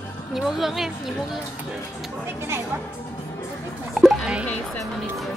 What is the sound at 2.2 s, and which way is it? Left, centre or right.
Speech, right.